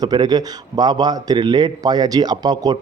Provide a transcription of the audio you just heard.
பிறகு பாபா திரு லேட் பாயாஜி அப்பா கோட்.